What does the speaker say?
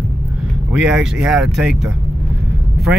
We actually had to take the